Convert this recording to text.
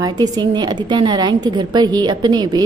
भारती सिंह ने आदित्य नारायण के घर पर ही अपने।